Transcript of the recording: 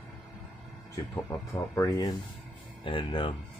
To put my property in, and.